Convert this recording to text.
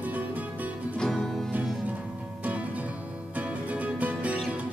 (no speech)